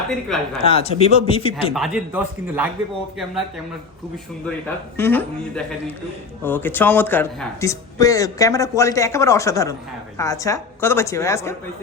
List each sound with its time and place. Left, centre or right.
0.3 s a man's voice: centre
0.6 s speech: centre
1.7 s a man's voice: centre
4.9 s speech: centre